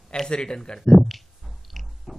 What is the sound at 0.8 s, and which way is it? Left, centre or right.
Speech, centre.